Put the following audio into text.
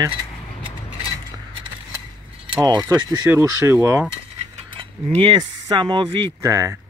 O, coś tu się ruszyło. Niesamowite.